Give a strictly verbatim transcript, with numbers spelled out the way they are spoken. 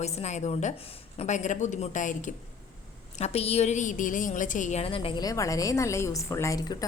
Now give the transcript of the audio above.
Poison ആയതുകൊണ്ട് ഭയങ്കര ബുദ്ധിമുട്ടായിരിക്കും. അപ്പോൾ ഈ ഒരു രീതിയിൽ നിങ്ങൾ ചെയ്യുകയാണെന്നുണ്ടെങ്കിൽ വളരെ നല്ല യൂസ്ഫുള്ളായിരിക്കും കേട്ടോ.